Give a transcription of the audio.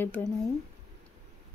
అయిపోయినాయి.